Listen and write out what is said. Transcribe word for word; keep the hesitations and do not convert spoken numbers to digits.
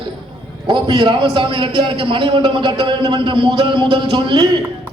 ஓ B Ramasamy ரெட்டியாருக்கு மணிமண்டபம் கட்ட வேண்டும் என்று முதல் முதல் சொல்லி.